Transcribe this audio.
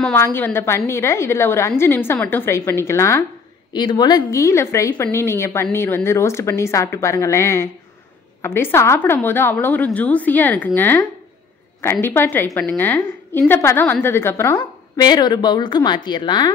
நம்ம வாங்கி வந்த பன்னீரை இதில் ஒரு 5 நிமிஷம் மட்டும் ஃப்ரை பண்ணிக்கலாம். இது போல் கீயில் ஃப்ரை பண்ணி நீங்கள் பன்னீர் வந்து ரோஸ்ட் பண்ணி சாப்பிட்டு பாருங்களேன். அப்படியே சாப்பிடும் போது அவ்வளோ ஒரு ஜூஸியாக இருக்குங்க. கண்டிப்பாக ட்ரை பண்ணுங்கள். இந்த பதம் வந்ததுக்கப்புறம் வேற ஒரு பவுலுக்கு மாற்றிடலாம்.